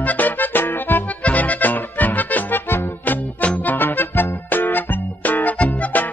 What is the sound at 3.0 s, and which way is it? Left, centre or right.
Music, left.